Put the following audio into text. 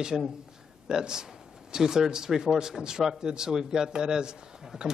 That's 2/3, 3/4 constructed, so we've got that as a